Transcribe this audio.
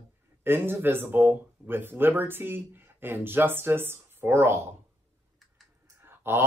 indivisible, with liberty and justice for all.